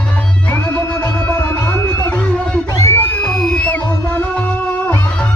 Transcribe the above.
ఘన గుణ గణ పరమాన్విత శ్రీయతి జతిమతి వందిత మంగళ.